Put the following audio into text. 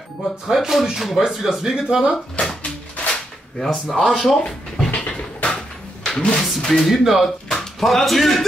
Übertreib doch nicht, Junge. Weißt du, wie das wehgetan hat? Ja, hast du einen Arsch auf? Junge, bist du behindert? PUBG!